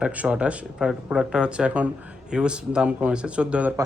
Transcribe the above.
128। প্রোডাক্টটা হচ্ছে এখন হিউজ দাম কমেছে, 14,500।